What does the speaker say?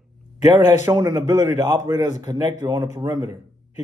Garrett has shown an ability to operate as a connector on the perimeter. He